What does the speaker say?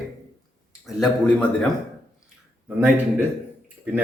നല്ല പുളി മധുരം നന്നായിട്ടുണ്ട്. പിന്നെ.